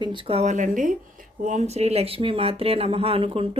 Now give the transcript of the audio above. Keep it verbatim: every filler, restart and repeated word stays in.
సమర్పించుకోవాలండి. ఓం శ్రీ లక్ష్మీ మాత్రే నమః అనుకుంటూ.